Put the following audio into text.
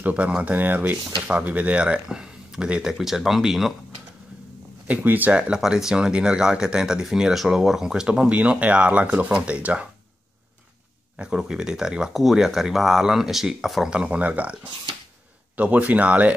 Per mantenervi, per farvi vedere, vedete qui c'è il bambino e qui c'è l'apparizione di Nergal che tenta di finire il suo lavoro con questo bambino e Arlan che lo fronteggia. Eccolo qui, vedete, arriva Kuriak, arriva Arlan e si affrontano con Nergal. Dopo il finale.